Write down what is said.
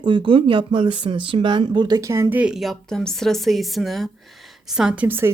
Uygun yapmalısınız. Şimdi ben burada kendi yaptığım sıra sayısını, santim sayısını